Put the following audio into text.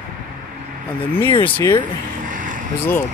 On the mirrors here, there's a little